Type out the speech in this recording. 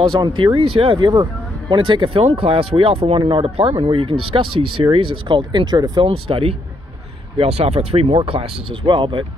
On theories, yeah, if you ever want to take a film class, we offer one in our department where you can discuss these series. It's called Intro to Film Study. We also offer 3 more classes as well, but